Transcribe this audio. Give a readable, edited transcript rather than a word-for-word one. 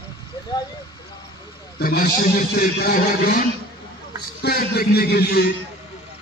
तमाशे से भरा हुआ ग्राउंड स्कोर देखने के लिए।